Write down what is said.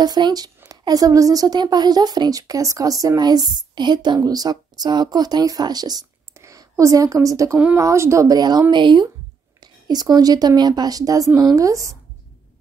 Da frente, essa blusinha só tem a parte da frente, porque as costas é mais retângulo, só cortar em faixas. Usei a camiseta como molde, dobrei ela ao meio, escondi também a parte das mangas.